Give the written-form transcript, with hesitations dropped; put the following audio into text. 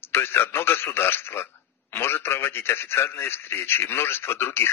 То есть одно государство может проводить официальные встречи и множество других.